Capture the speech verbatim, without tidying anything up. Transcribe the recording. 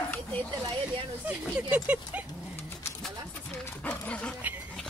Uite, uite la el, ia nu zice nimic. Lasă să...